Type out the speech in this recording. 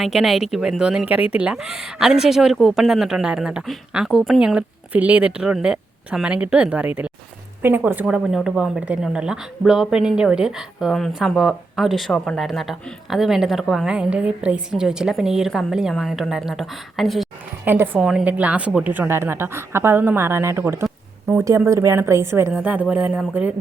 വാങ്ങിക്കാനായിരിക്കും, എന്തോന്ന് എനിക്കറിയത്തില്ല. അതിനുശേഷം ഒരു കൂപ്പൺ തന്നിട്ടുണ്ടായിരുന്നു കേട്ടോ. ആ കൂപ്പൺ ഞങ്ങൾ ഫില്ല് ചെയ്തിട്ടുണ്ട്. സമ്മാനം കിട്ടുമോ എന്തോ അറിയത്തില്ല. പിന്നെ കുറച്ചും കൂടെ മുന്നോട്ട് പോകുമ്പോഴത്തേനുണ്ടല്ലോ ബ്ലോ പെന്നിന്റെ ഒരു സംഭവം, ആ ഒരു ഷോപ്പ് ഉണ്ടായിരുന്നു കേട്ടോ. അത് വേണ്ടുന്നവർക്ക് വാങ്ങാം. എന്റെ കയ്യിൽ പ്രൈസും ചോദിച്ചില്ല. പിന്നെ ഈ ഒരു കമ്മൽ ഞാൻ വാങ്ങിയിട്ടുണ്ടായിരുന്നു കേട്ടോ. അതിനുശേഷം എന്റെ ഫോണിന്റെ ഗ്ലാസ് പൊട്ടിയിട്ടുണ്ടായിരുന്നു കേട്ടോ. അപ്പോൾ അതൊന്ന് മാറാനായിട്ട് കൊടുത്തു. 150 രൂപയാണ് പ്രൈസ് വരുന്നത്. അതുപോലെ തന്നെ നമുക്കൊരു